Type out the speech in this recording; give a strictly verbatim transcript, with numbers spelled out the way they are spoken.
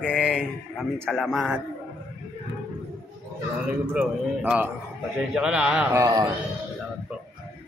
Okay, maraming salamat. Salamat bro. Eh. Oo. Pasensya ka na ha. Oo. Salamat po.